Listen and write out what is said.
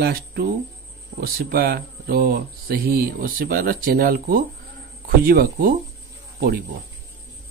Class 2 ଓସିପାର ସେହି ଓସିପାର ଚ୍ୟାନେଲକୁ ଖୋଜିବାକୁ ପଡ଼ିବ।